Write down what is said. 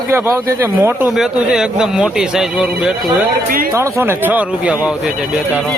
રૂપિયા ભાવ થયો છે. મોટું બેતું છે, એકદમ મોટી સાઈઝ વાળું બેતું છે. 306 રૂપિયા ભાવ થયો છે બેતાનો.